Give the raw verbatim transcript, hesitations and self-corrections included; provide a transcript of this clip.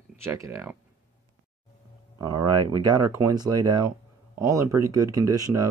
Check it out. All right, we got our coins laid out, all in pretty good condition, I